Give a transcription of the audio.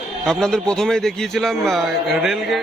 আপনাদের প্রথমেই দেখিয়েছিলাম রেল।